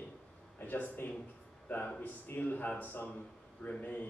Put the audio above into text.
I just think that we still have some remain.